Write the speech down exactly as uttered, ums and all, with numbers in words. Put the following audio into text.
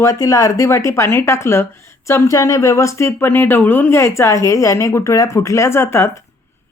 सुरुवातीला अर्धी वाटी पाणी टाकलं, चमच्याने व्यवस्थितपणे ढवळून घ्यायचं आहे, याने गुठळ्या फुटल्या जातात.